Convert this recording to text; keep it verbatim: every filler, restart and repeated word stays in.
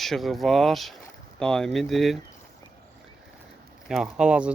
İşığı var, daimidir. Yəni hal-hazırda.